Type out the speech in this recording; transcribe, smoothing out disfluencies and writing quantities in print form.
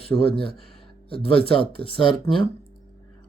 Сьогодні 20 серпня.